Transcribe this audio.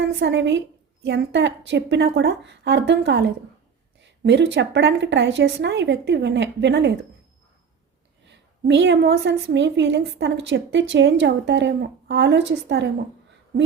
అనేవి ఎంత చెప్పినా కూడా అర్థం కాలేదు. మీరు చెప్పడానికి ట్రై చేసినా ఈ వ్యక్తి వినలేదు. మీ ఎమోషన్స్, మీ ఫీలింగ్స్ తనకు చెప్తే చేంజ్ అవుతారేమో, ఆలోచిస్తారేమో. మీ